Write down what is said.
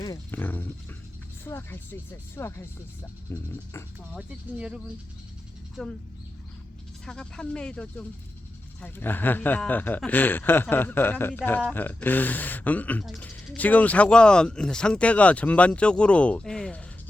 수확할 수 있어요. 수확할 수 있어. 어쨌든 여러분 좀 사과 판매에도 좀 잘 부탁합니다. 잘 부탁합니다. 지금 사과 상태가 전반적으로 네.